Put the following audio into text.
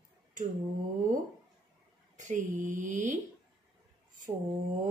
2, 3, 4.